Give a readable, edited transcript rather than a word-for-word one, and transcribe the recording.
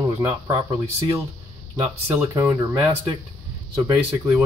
Was not properly sealed, not siliconed or masticed. So basically what